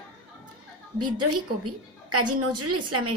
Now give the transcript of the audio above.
বিদ্রোহী কবি কাজী নজরুল ইসলামের।